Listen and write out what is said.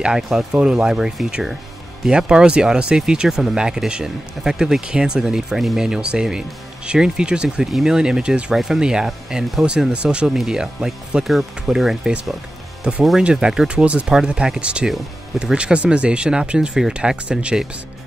iCloud Photo Library feature. The app borrows the autosave feature from the Mac edition, effectively canceling the need for any manual saving. Sharing features include emailing images right from the app and posting them to social media like Flickr, Twitter, and Facebook. The full range of vector tools is part of the package too, with rich customization options for your text and shapes.